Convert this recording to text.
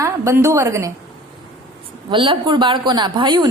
બંધુવર્ગને, વલ્લભકુળ બાળકોના ભાઈઓને.